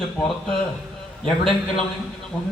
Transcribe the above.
പുറത്ത് എവിടെങ്കിലും.